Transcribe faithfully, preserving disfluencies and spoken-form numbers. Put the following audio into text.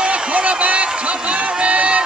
Quarterback Tabari.